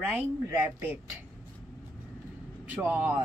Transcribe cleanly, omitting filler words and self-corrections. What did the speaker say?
Crying rabbit. Troll.